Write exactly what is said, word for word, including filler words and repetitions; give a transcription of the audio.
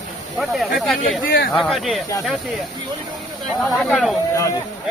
છોતેર, એકાસી, એકાસી, છ્યાસી, એકાણું.